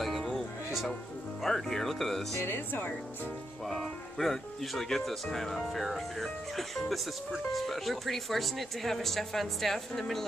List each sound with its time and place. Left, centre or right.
0.0 s music: centre
1.4 s speech: centre
2.4 s speech: left
3.6 s speech: centre